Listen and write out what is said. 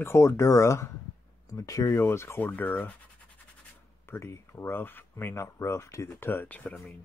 Cordura. The material is Cordura. Pretty rough. I mean, not rough to the touch, but I mean,